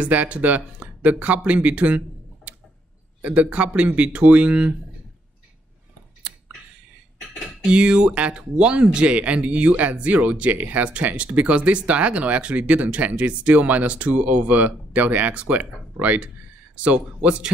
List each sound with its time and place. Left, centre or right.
0.0 s speech: right
7.7 s speech: centre